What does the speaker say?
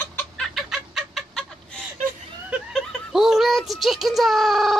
Who let the chickens out?